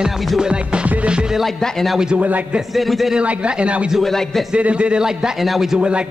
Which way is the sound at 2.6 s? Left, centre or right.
Centre.